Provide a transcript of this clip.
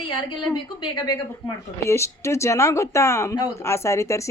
ಯಾರಿಗೆಲ್ಲ ಬೇಕು, ಬೇಗ ಬೇಗ ಬುಕ್ ಮಾಡ್ಕೊಳ್ಳಿ. ಎಷ್ಟು ಜನ ಗೊತ್ತಾ ಆ ಸ್ಯಾರಿ ತರಿಸಿ.